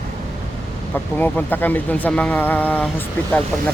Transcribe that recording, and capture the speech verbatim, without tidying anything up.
Pag pumupunta kami dun sa mga hospital, pag.